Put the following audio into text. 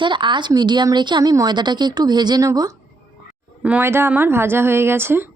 আঁচ মিডিয়াম রেখে আমি ময়দাটাকে একটু ভেজে নেব। ময়দা আমার ভাজা হয়ে গেছে।